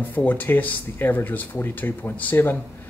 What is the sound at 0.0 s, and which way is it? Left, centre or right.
Speech, left.